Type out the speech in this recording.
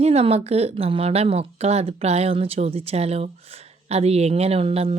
ഇനി നമുക്ക് നമ്മുടെ മക്കളെ അഭിപ്രായം ഒന്ന് ചോദിച്ചാലോ, അത് എങ്ങനെ ഉണ്ടെന്ന്.